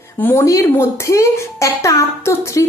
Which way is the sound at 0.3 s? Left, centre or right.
Left.